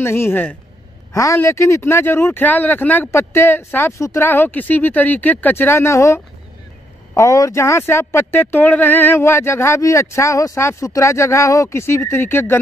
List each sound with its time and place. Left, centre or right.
0.0 s speech: left
1.1 s speech: left
2.4 s speech: left
9.8 s speech: left
11.8 s speech: left